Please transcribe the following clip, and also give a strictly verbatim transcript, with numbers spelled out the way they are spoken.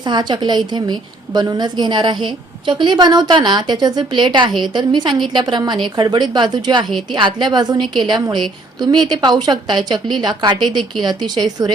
सहा चकल्या इथे मी बनवूनच घेणार आहे. चकली बनवताना त्याचं जे प्लेट आहे, तर मी सांगितल्याप्रमाणे खडबडीत बाजू जी आहे ती आतल्या बाजूने केल्यामुळे तुम्ही इथे पाहू शकताय, चकलीला काटे देखील अतिशय सुरेख.